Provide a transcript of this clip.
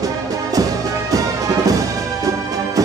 (no speech)